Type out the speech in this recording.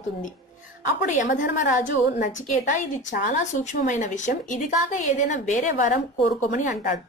అప్పుడు యమధర్మరాజు, నచికేత, ఇది చాలా సూక్ష్మమైన విషయం, ఇది కాక ఏదైనా వేరే వరం కోరుకోమని అంటాడు.